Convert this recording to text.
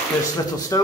This little stove.